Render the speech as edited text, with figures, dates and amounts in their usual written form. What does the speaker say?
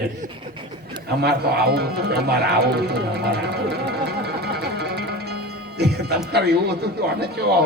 અમારે તો આવું હતું ને અમારે આવું હતું ને અમારે આવું હતું. તમારે એવું હતું તો આને ચો.